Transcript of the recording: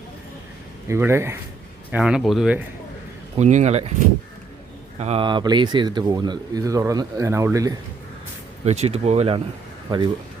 ഇവിടെ ആണ് പൊതുവെ കുഞ്ഞുങ്ങളെ പ്ലേസ് ചെയ്തിട്ട് പോകുന്നത്. ഇത് തുറന്ന് ഞാൻ ഉള്ളിൽ വെച്ചിട്ട് പോകലാണ് പതിവ്.